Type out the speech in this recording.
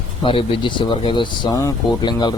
మరి బ్రిడ్జి చివరికి అయితే వచ్చాం. కోటిలింగాల.